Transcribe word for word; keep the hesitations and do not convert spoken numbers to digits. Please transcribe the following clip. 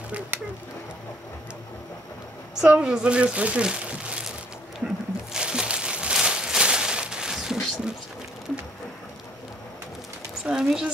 Сам же залез, Василь. Смешно. Сами же.